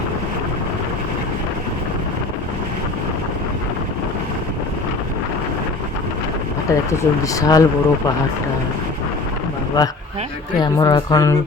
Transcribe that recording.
পাহাড়টা দেখতে বিশাল বড় পাহাড়টা, বাবা। আমরা এখন।